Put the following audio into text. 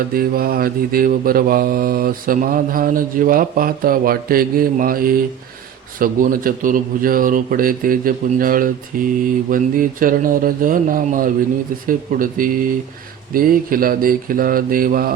देवा अधिदेव बरवा, समाधान जीवा पाहता वाटे गे माये. सगुण चतुर्भुज रूपडे तेज पुंजाळथी, वंदी चरण रज नामा विनवितसे पुढती. देखिला देखिला देवा.